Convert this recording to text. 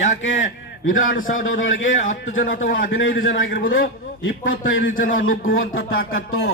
ಯಾಕೆ ವಿಧಾನಸೌಧದೊಳಗೆ 10 ಜನ ಅಥವಾ 15 ಜನ ಆಗಿರ್ಬೋದು, 25 ಜನ ನುಗ್ಗುವಂತ ತಾಕತ್ತು.